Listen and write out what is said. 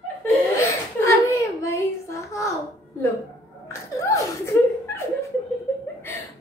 अरे भाई साहब। लो।